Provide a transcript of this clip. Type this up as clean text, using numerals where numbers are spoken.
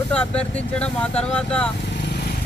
అభ్యర్థించడం, ఆ తర్వాత.